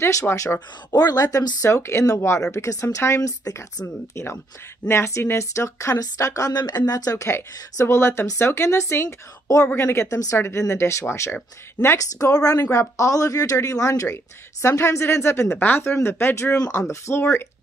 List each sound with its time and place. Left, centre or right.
0.0 s speech: left
0.9 s a woman's voice: left
1.6 s speech: left
2.5 s speech: left
3.2 s a woman's voice: left
3.8 s a woman's voice: left
7.8 s speech: left
11.3 s speech: left
12.0 s a woman's voice: left
14.0 s speech: left